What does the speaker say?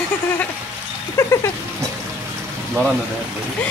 Not under there, please.